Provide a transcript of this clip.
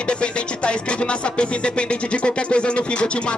Independente, tá escrito nessa peita, independente de qualquer coisa, no fim vou te matar.